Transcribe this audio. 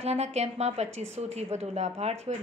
દાખલાના કેમ્પમાં 2500થી વધુ લાભાર્થીઓએ.